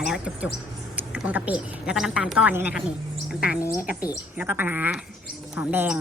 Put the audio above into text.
แล้วจุกๆกระปงกะปิแล้วก็น้ำตาลก้อนนี้นะครับนี่น้ำตาลนี้กะปิแล้วก็ปลาร้า หอมแดง